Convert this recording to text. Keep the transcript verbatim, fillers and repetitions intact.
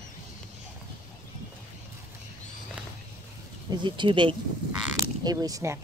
Is it too big? Maybe snap.